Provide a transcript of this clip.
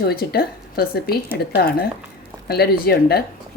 ചോദിച്ചിട്ട് റെസിപ്പി എടുത്തതാണ്. നല്ല രുചിയുണ്ട്.